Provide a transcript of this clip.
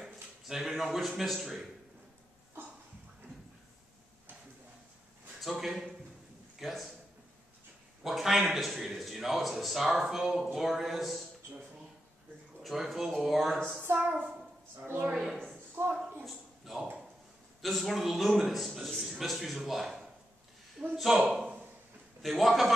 Does anybody know which mystery? It's okay. Guess. What kind of mystery it is, do you know? Is it sorrowful, glorious, joyful, or? Sorrowful. Glorious. Glorious. No. This is one of the luminous mysteries, mysteries of light. So, they walk up